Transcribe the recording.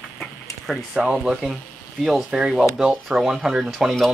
Pretty solid looking. Feels very well built for a 120mm.